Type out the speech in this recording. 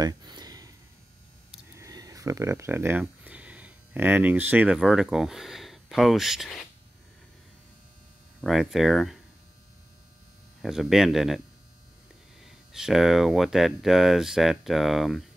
Flip it upside down, and you can see the vertical post right there has a bend in it. So what that does, that